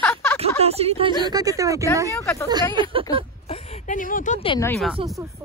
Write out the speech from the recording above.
片足に体重をかけてはいけない。取ってあげようか、取ってあげようか。何、もう撮ってんの今。そうそうそう。